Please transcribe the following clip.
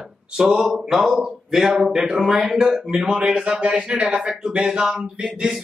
So now we have determined minimum radius of gyration and L effective. Based on this,